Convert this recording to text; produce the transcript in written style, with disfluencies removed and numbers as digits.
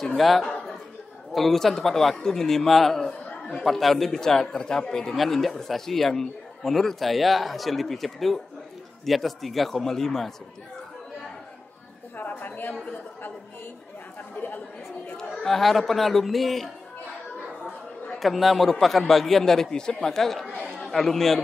Sehingga kelulusan tepat waktu minimal 4 tahun itu bisa tercapai dengan indeks prestasi yang menurut saya hasil di FISIP itu di atas 3,5 seperti itu. Itu harapannya mungkin untuk alumni yang akan menjadi alumni seperti apa? Harapan alumni karena merupakan bagian dari FISIP, maka alumni.